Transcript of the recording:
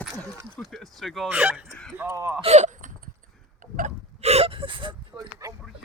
Jeszcze gorzej. Ała.